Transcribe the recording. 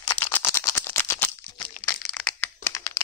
(no speech)